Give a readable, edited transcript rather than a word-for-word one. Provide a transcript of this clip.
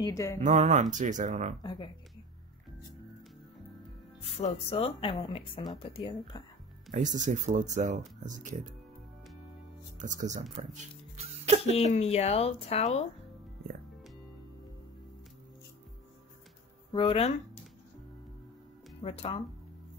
You did. No, I'm serious. I don't know. Okay. Floatzel. I won't mix them up with the other pile. I used to say Floatzel as a kid. That's because I'm French. Team Yell Towel. Yeah. Rotom. Rotom.